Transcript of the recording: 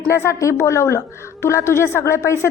भेटण्यासाठी बोलवलं. तुला तुझे सगळे पैसे.